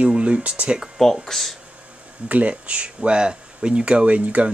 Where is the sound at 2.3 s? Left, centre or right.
Right.